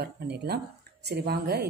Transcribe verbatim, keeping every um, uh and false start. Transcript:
Work பண்ணிடலாம். சரி வாங்க.